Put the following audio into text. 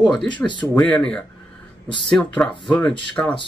Pô, deixa eu ver se o Enner, um centroavante, escalação.